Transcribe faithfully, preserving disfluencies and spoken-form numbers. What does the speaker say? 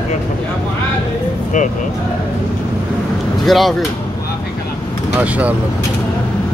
يعطيك العافية. ما شاء الله.